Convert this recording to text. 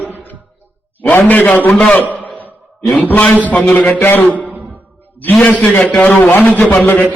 వాళ్లే కాకుండా ఎంప్లాయీస్ పన్నులు కట్టారు, జీఎస్టీ కట్టారు, వాణిజ్య పన్నులు కట్టారు.